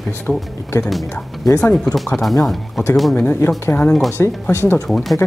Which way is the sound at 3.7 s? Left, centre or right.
Centre.